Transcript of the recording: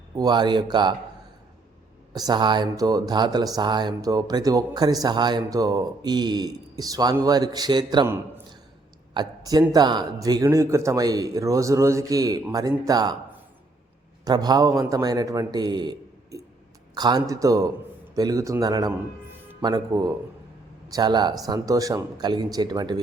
వారి యొక్క సహాయంతో, దాతల సహాయంతో, ప్రతి ఒక్కరి సహాయంతో ఈ స్వామివారి క్షేత్రం అత్యంత ద్విగుణీకృతమై రోజు రోజుకి మరింత ప్రభావవంతమైనటువంటి కాంతితో వెలుగుతుందనడం మనకు చాలా సంతోషం కలిగించేటువంటి.